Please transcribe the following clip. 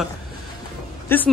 This